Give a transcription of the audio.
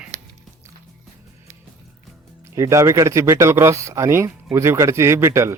ही डावीकडची beetle cross आणि उजवीकडची ही beetle.